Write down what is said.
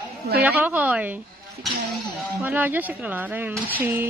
Kuya Kokoy. Wala dyan si Clarence. Si